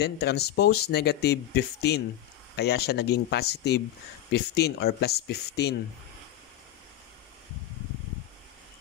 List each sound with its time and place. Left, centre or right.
0.0 s speech: left